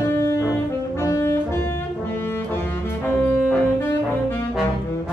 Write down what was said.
(no speech)